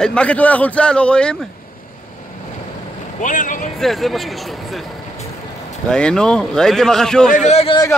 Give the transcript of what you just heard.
מה כתוב על החולצה? לא רואים? זה מה שקשור, זה. ראינו? ראיתם מה חשוב? רגע, רגע, רגע.